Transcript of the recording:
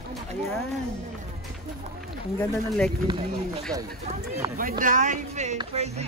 Ayan. Ang ganda ng Lake Louise. We're diving. Crazy.